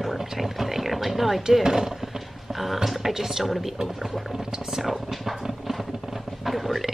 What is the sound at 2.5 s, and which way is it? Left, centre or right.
Speech, centre.